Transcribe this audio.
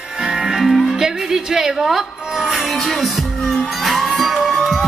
Che vi dicevo?